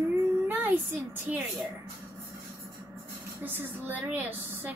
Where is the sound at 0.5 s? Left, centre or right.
Right.